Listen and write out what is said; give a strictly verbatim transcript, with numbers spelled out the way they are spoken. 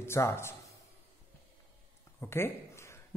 Charge. Okay.